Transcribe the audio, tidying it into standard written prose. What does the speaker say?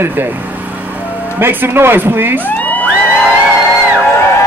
Today. Make some noise, please.